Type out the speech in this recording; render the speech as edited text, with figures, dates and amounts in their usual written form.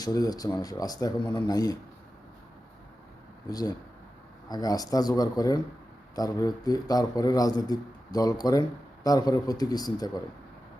সরে যাচ্ছে মানুষের আস্থা এখন মনে নাই, বুঝলেন? আগে আস্থা জোগাড় করেন, তারপরে রাজনৈতিক দল করেন, তারপরে প্রতীকী চিন্তা করেন।